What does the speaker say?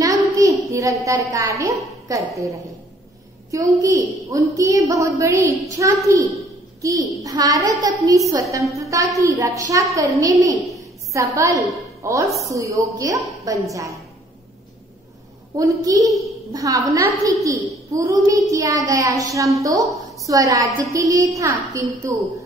रुके, निरंतर कार्य करते रहे, क्योंकि उनकी ये बहुत बड़ी इच्छा थी कि भारत अपनी स्वतंत्रता की रक्षा करने में सबल और सुयोग्य बन जाए। उनकी भावना थी कि पूर्व में किया गया श्रम तो स्वराज्य के लिए था, किंतु